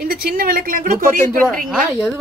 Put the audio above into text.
இந்த சின்ன விளக்குலாம் கூட கொரியர் 35 ரூபா. பண்றீங்களா? எது.